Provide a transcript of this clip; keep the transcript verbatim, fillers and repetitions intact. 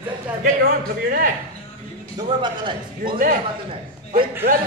Get your arm, cover your neck. Don't worry about the legs. Only Your neck. Worry about the neck. Get, grab.